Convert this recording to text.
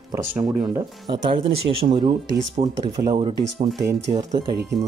പ്രശ്നം കൂടിയുണ്ട്. അത്താഴത്തിന് ശേഷം 1 ടീസ്പൂൺ ത്രിഫല 1 ടീസ്പൂൺ തേൻ ചേർത്ത് കഴിക്കുന്നത്.